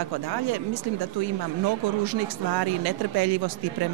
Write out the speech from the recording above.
Tako dalje. Mislim da tu ima mnogo ružnih stvari, netrpeljivosti prema